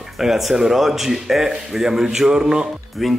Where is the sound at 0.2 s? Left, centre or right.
Centre.